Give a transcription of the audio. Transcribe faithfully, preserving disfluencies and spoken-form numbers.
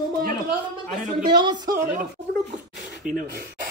ये लो, अरे लो, ये लो, पीने वाले।